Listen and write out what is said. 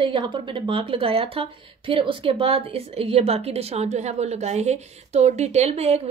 यहाँ पर मैंने मार्क लगाया था, फिर उसके बाद इस ये बाकी निशान जो है वो लगाए हैं। तो डिटेल में एक।